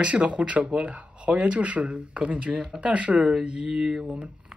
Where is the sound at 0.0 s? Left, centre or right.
Right.